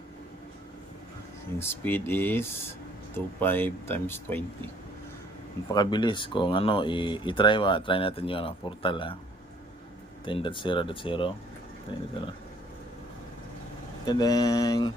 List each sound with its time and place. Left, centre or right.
1.5 s speech: centre
5.7 s speech: centre
10.2 s speech: left
14.1 s speech: centre